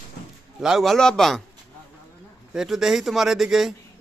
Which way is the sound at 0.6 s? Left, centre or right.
Centre.